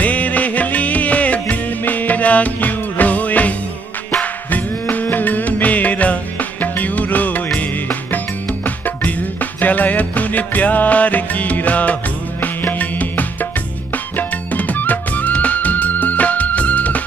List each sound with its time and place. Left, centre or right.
0.0 s music: left